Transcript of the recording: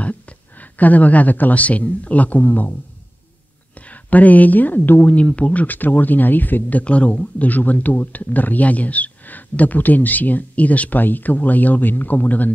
Cada vegada que la sent, la commou. Per a ella du un impuls extraordinari fet de claror, de joventut, de rialles, de potència i d'espai que voleia el vent com una bandera.